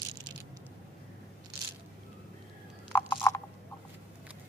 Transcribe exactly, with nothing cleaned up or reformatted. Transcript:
(no speech)